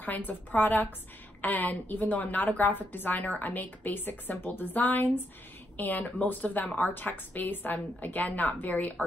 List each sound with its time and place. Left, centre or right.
0.0 s a woman's voice: left